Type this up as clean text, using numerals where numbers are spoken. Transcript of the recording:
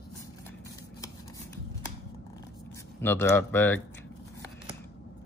Another Outback.